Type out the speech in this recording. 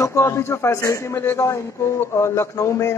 लोग को अभी जो फैसिलिटी मिलेगा इनको लखनऊ में।